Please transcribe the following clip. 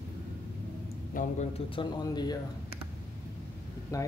Now I'm going to turn on the Ignite.